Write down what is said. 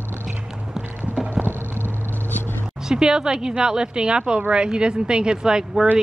She feels like he's not lifting up over it. He doesn't think it's worthy.